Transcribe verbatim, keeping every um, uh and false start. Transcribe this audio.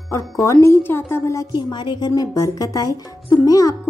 और कौन नहीं चाहता भला कि हमारे घर में बरकत आए। तो मैं आपको